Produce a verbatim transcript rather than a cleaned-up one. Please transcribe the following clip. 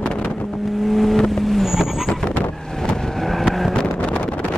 (no speech)